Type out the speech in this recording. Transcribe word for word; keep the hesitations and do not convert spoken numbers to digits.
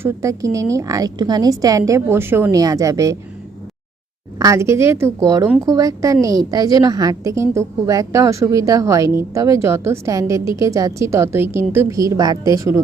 ওষুধটা কিনে নিই, আর একটুখানি স্ট্যান্ডে বসেও নেওয়া যাবে। আজকে যেহেতু গরম খুব একটা নেই, তাই জন্য হাঁটতে কিন্তু খুব একটা অসুবিধা হয়নি। তবে যত স্ট্যান্ডের দিকে যাচ্ছি ততই কিন্তু ভিড় বাড়তে শুরু।